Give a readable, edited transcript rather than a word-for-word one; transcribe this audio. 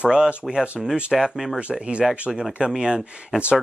For us, we have some new staff members that he's actually going to come in and